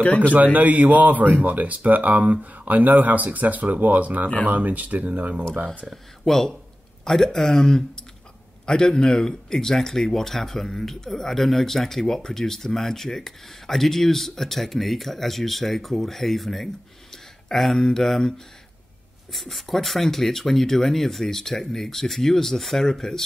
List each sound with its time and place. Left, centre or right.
0.0 s a man's voice: left
0.3 s a man's voice: right
6.2 s speech: centre
19.3 s speech: centre